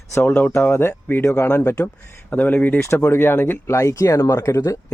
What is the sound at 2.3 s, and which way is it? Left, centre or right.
Speech, left.